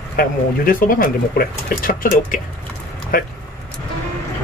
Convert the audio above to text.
はい、もう茹でそばなんで、もうこれ、はい、ちゃっちゃで OK。はい。